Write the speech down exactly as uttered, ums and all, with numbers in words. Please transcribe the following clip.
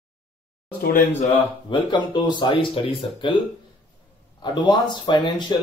Students, uh, welcome to Sai Study Circle. Advanced Financial.